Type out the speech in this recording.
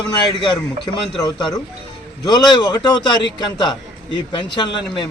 నాయుడు గారు ముఖ్యమంత్రి అవుతారు. జూలై 1వ తారీఖు అంతా ఈ పెన్షన్లను మేము.